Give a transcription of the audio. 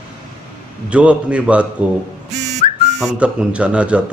जो अपनी बात को हम तक पहुंचाना चाहता।